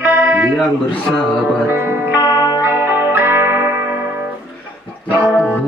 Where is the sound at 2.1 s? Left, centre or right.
Left.